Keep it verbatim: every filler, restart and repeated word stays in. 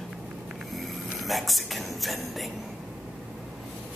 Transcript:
Mexican vending.